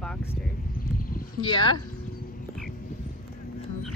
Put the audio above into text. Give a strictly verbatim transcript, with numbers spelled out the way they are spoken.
Boxster. Yeah.